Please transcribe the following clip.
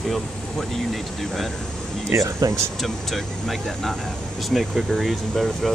Field. What do you need to do better? Yeah, thanks. To make that not happen. Just make quicker reads and better throws.